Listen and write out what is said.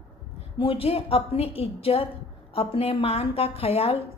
मुझे अपनी इज्जत, अपने मान का ख्याल।